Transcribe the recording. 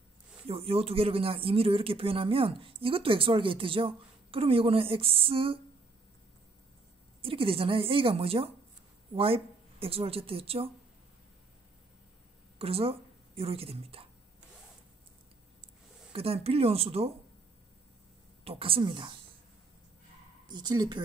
요 두 개를 그냥 임의로 이렇게 표현하면 이것도 XOR 게이트죠. 그러면 이거는 X 이렇게 되잖아요. A가 뭐죠? Y, XOR Z였죠. 그래서 이렇게 됩니다. 그 다음 빌리온수도 똑같습니다. 이 진리표.